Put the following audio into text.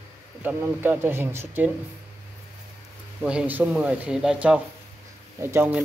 150k cho hình số 9. Và hình số 10 thì Đai Châu. Đai Châu nguyên.